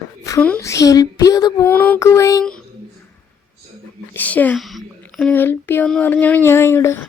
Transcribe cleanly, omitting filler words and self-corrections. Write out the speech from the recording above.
Friends, help ചെയ്യാതെ പോണോക്ക് Y. ശ്ശേ, അവന് ഹെൽപ്പ് ചെയ്യാന്ന് പറഞ്ഞാണ് ഞാൻ ഇവിടെ.